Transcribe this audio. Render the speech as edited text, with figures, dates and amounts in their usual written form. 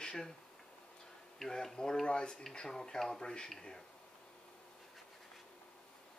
You have motorized internal calibration here.